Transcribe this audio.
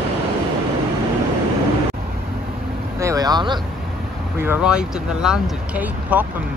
There we are, look. We've arrived in the land of K-pop and